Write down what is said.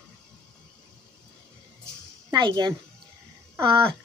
Na igen. A